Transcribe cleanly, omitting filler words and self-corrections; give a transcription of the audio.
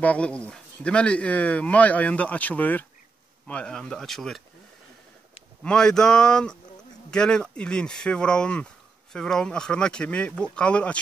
Bağlı olur. Deməli, may ayında açılır. May ayında açılır. Maydan gələn ilin fevralın axırına kimi bu qalır açıq.